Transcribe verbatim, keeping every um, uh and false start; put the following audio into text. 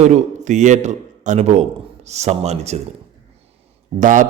ഒരു തിയേറ്റർ അനുഭവം സമ്മാനിച്ചതിന്. ദാ.